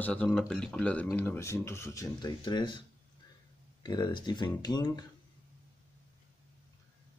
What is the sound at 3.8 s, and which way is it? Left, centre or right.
Speech, centre.